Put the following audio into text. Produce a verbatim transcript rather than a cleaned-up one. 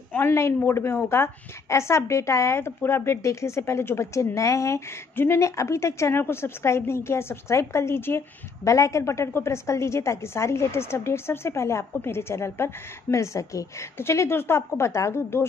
Online mode में होगा, ऐसा अपडेट आया है। तो पूरा अपडेट देखने से पहले जो बच्चे नए हैं, जिन्होंने अभी तक चैनल को सब्सक्राइब नहीं किया, सब्सक्राइब कर लीजिए, bell icon button को प्रेस कर लीजिए ताकि सारी लेटेस्ट अपडेट सबसे पहले आपको मेरे चैनल पर मिल सके। तो चलिए दोस्तों, आपको बता दूं, दो।